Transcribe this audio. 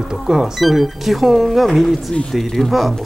とか、そういう基本が身についていれば。